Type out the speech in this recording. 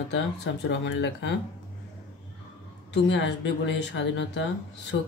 শামসুর রহমানের লেখা। তুমি আসবে বলে হে স্বাধীনতা।